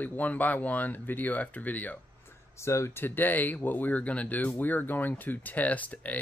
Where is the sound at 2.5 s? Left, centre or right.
Left.